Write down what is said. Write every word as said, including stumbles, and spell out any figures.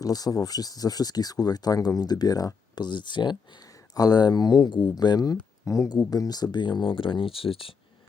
Losowo wszyscy, ze wszystkich słówek tango mi dobiera pozycję, ale mógłbym, mógłbym sobie ją ograniczyć.